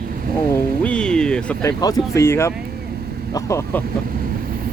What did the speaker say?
โอ้ย step เขา14ครับ